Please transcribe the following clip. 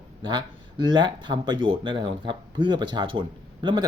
นะฮะและทำประโยชน์แน่นอนครับเพื่อประชาชนแล้วมันจะ